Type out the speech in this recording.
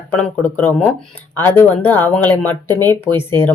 தர்ப்பணம் கொடுக்குறோமோ அது வந்து அவங்களை மட்டுமே போய் சேரும்.